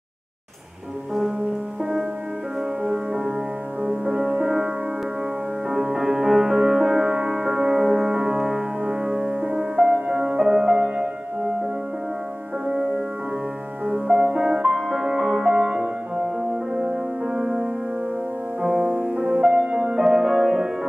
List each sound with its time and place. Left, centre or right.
2.8 s music: centre
4.4 s music: centre
5.7 s music: centre
13.8 s music: centre
18.8 s music: centre